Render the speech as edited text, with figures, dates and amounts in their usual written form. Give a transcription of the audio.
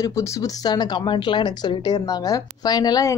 புதுசு புதுசான கமெண்ட்லாம் எனக்கு சொல்லிகிட்டே இருந்தாங்க. ஃபைனலாக.